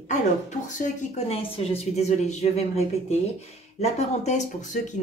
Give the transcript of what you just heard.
Alors, pour ceux qui connaissent, je suis désolée, je vais me répéter. La parenthèse pour ceux qui